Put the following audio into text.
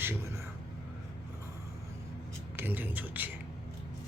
보시면은 굉장히 좋지.